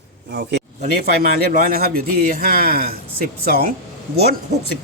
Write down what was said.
โอเค ตอนนี้ไฟมาเรียบร้อยนะครับ อยู่ที่ 52 โวลต์